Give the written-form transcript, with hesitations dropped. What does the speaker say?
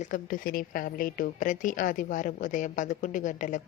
Welcome to Cine Family 2. ప్రతి ఆదివారం ఉదయం 11 గంటలకు.